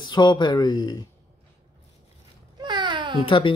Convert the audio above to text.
Strawberry。你看冰。